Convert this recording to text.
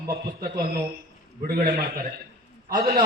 ಎಂಬ ಪುಸ್ತಕವನ್ನು ಬಿಡುಗಡೆ ಮಾಡ್ತಾರೆ. ಅದನ್ನ.